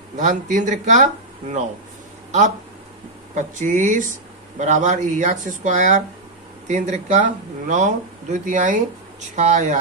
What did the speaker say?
धन 3 त्रिका 9। अब 25 बराबर x square 3 त्रिका 9 2 तिहाई 6।